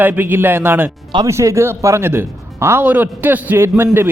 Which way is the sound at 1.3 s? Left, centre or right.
Right.